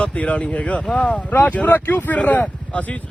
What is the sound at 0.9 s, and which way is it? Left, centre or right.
Speech, centre.